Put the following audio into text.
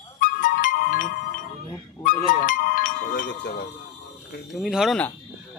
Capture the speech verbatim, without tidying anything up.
তুমি ধরো না।